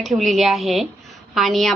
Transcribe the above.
ठेवलेली आहे आणि.